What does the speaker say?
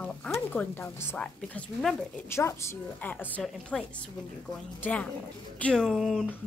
I'm going down the slide because remember, it drops you at a certain place when you're going down. Down.